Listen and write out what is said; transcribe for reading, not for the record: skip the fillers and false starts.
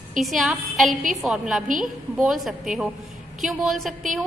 इसे आप LP formula भी बोल सकते हो। क्यों बोल सकते हो?